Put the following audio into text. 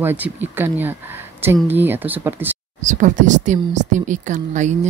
Wajib ikannya cenggi atau seperti steam ikan lainnya.